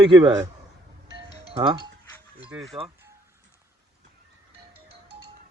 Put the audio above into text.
কি ভাই? হ্যাঁ, তো।